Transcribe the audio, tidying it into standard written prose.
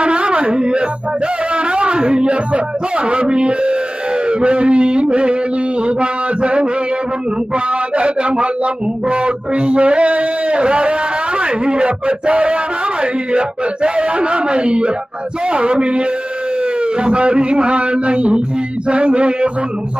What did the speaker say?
சரணமையப்ப சரணமையப்ப சுவாமியே. எரிமேலி வாசனே உன் பாதகமலம் போற்றியே. சரணமையப்ப சரணமையப்ப சரணமையப்ப சுவாமியே. சபரிமலை ஈசனே உன்.